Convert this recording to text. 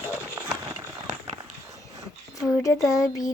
Burada da bir